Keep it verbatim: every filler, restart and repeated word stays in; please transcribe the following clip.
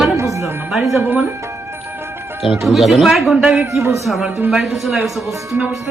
মানে বুঝলাম না, বাড়ি যাবো মানে? তুমি কেন, তুমি যাবে না? যে কয়েক ঘন্টা আগে কি বলছো আমার, তুমি বাড়িতে চলে গেছো বলছো, তুমি আমার সাথে।